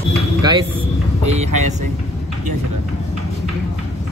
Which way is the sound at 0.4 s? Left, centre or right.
Centre.